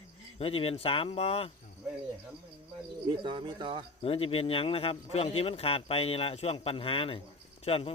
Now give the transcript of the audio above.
เฮ้ยจะเป็นสามบ่ มีต่อมีต่อ เฮ้ยจะเป็นหยังนะครับ ช่วงที่มันขาดไปนี่ละช่วงปัญหานี่ช่วง